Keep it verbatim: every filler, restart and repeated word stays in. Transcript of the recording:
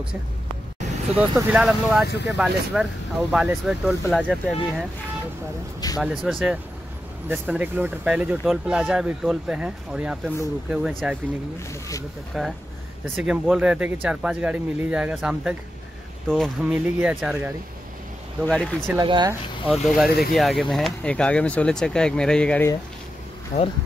से। तो दोस्तों फिलहाल हम लोग आ चुके हैं बालेश्वर और बालेश्वर टोल प्लाजा पे अभी हैं। देख पा रहे हैं बालेश्वर से दस पंद्रह किलोमीटर पहले जो टोल प्लाजा है अभी टोल पे हैं और यहाँ पे हम लोग रुके हुए हैं चाय पीने के लिए। सोलह चक्का है, जैसे कि हम बोल रहे थे कि चार पांच गाड़ी मिल ही जाएगा शाम तक, तो मिल ही गया चार गाड़ी। दो गाड़ी पीछे लगा है और दो गाड़ी देखिए आगे में है, एक आगे में सोलह चक्का, एक मेरा ये गाड़ी है। और।